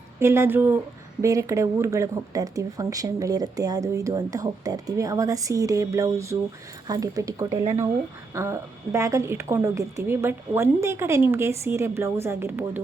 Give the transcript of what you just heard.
ಎಲ್ಲಾದರೂ ಬೇರೆ ಕಡೆ ಊರುಗಳಿಗೆ ಹೋಗ್ತಾ ಇರ್ತೀವಿ, ಫಂಕ್ಷನ್ಗಳಿರುತ್ತೆ, ಅದು ಇದು ಅಂತ ಹೋಗ್ತಾ ಇರ್ತೀವಿ. ಆವಾಗ ಸೀರೆ, ಬ್ಲೌಸು ಹಾಗೆ ಪೆಟಿಕೋಟ್ ಎಲ್ಲ ನಾವು ಬ್ಯಾಗಲ್ಲಿ ಇಟ್ಕೊಂಡು ಹೋಗಿರ್ತೀವಿ. ಬಟ್ ಒಂದೇ ಕಡೆ ನಿಮಗೆ ಸೀರೆ ಬ್ಲೌಸ್ ಆಗಿರ್ಬೋದು.